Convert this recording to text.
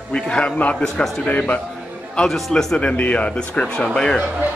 We have not discussed today, but I'll just list it in the description. But here,